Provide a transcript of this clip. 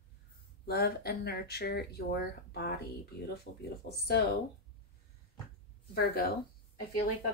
Love and nurture your body. Beautiful, beautiful. So, Virgo, I feel like that's